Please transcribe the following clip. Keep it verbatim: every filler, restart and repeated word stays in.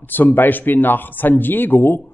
Zum Beispiel nach San Diego.